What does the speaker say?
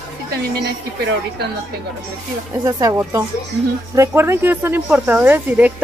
Sí, también viene aquí, pero ahorita no tengo reflectiva. Esa se agotó. Recuerden que ellos son importadores directos.